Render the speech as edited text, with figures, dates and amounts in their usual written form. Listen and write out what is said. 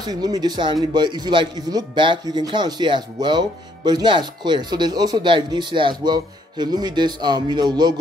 See Lumidisc on it, but if you look back, you can kind of see it as well, but it's not as clear. So there's also that if you didn't see that as well, the Lumidisc you know, logo.